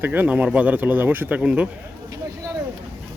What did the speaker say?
থেকে নামার বাজারে চলে যাবো সীতাকুণ্ড।